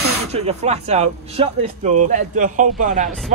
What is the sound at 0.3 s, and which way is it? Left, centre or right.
Speech, centre.